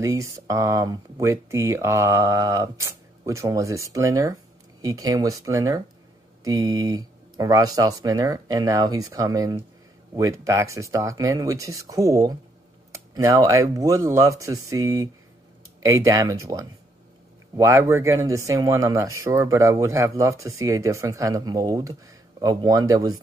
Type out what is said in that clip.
Released with the, which one was it? Splinter. He came with Splinter, the Mirage style Splinter, and now he's coming with Baxter Stockman, which is cool. Now, I would love to see a damaged one. Why we're getting the same one, I'm not sure, but I would have loved to see a different kind of mold, one that was